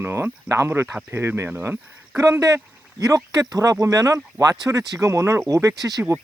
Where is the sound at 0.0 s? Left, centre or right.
Right.